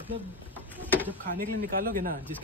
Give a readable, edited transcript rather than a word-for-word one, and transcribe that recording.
मतलब जब खाने के लिए निकालोगे ना, जिसके।